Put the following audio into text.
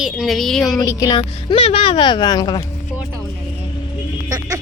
இந்த வீடியோ முடிக்கலாம். அம்மா வா வா வாங்க வா. ஃபோட்டோ ஒன்று எடுங்க.